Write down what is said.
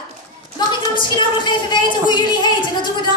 Mag ik dan misschien ook nog even weten hoe jullie heten? Dat doen we dan.